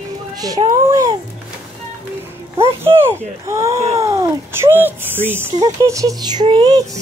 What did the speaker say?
Show him. Look it. Oh, treats. Look at your treats.